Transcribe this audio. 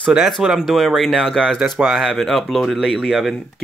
So that's what I'm doing right now, guys. That's why I haven't uploaded lately. I've been